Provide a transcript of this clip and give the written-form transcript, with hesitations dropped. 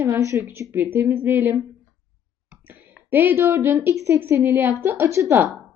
Hemen şurayı küçük bir temizleyelim. D4'ün x ekseniyle yaptığı açı da